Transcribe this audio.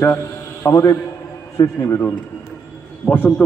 আমাদের শেষ নিবেদন বসন্ত।